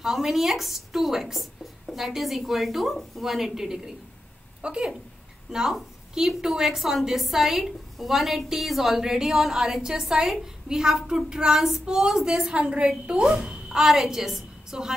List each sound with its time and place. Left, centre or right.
0.0 s a woman's voice: centre
4.6 s a woman's voice: centre